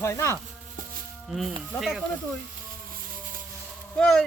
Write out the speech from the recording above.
হয় না? লতা কোনে তুই কই?